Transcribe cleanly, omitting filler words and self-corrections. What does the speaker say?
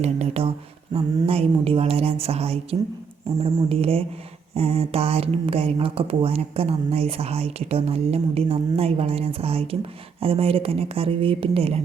ഉണ്ട് കേട്ടോ. നന്നായി മുടി വളരാൻ സഹായിക്കും. നമ്മുടെ മുടിയിലെ താരനും കാര്യങ്ങളൊക്കെ പോകാനൊക്കെ നന്നായി സഹായിക്കും കേട്ടോ. നല്ല മുടി നന്നായി വളരാൻ സഹായിക്കും. അതുമാതിരി തന്നെ കറിവേപ്പിന്റെ ഇല.